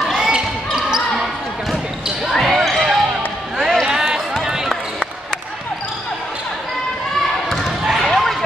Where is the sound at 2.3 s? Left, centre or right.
Centre.